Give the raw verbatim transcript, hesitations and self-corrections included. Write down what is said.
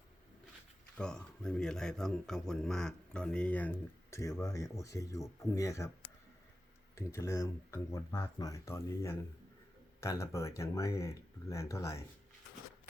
ก็ไม่มีอะไรต้องกังวลมาก ตอนนี้ยังถือว่ายังโอเคอยู่ พรุ่งนี้ครับ ถึงจะเริ่มกังวลมากหน่อย ตอนนี้ยัง การระเบิดยังไม่รุนแรงเท่าไหร่